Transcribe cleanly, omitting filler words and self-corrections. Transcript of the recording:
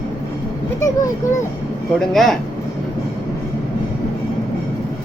கொடுங்க.